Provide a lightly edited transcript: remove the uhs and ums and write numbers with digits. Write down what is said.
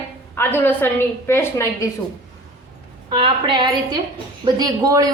આદુ લસણની પેસ્ટ નાખી દઈશું. આ આપણે આ રીતે બધી ગોળી.